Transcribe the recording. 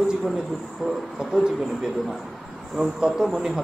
জীবনে দুঃখ, তত জীবনে বেদনা, এবং তত মনে হবে।